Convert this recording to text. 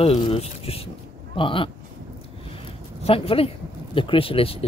Just like that. Thankfully, the chrysalis